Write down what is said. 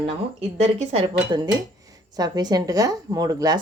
అన్నము ఇద్దరికి సరిపోతుంది సఫిషియెంట్గా. 3 గ్లాసులు.